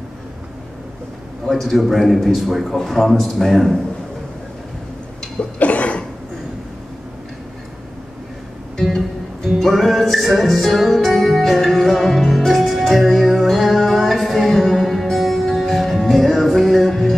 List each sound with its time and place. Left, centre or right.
1.4 s a man's voice: centre
5.4 s a sound: left
9.7 s music: centre